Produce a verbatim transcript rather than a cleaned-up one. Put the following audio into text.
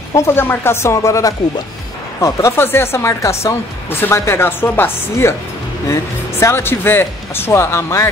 Vamos fazer a marcação agora da cuba. Ó, para fazer essa marcação, você vai pegar a sua bacia, né? Se ela tiver a sua a marca